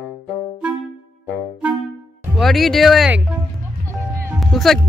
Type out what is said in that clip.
What are you doing? Looks like